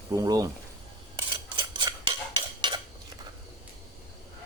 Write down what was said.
ปรุงลง